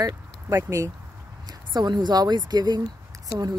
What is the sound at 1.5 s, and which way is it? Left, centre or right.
Speech, right.